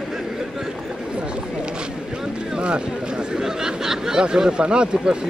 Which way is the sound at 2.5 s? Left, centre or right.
Right.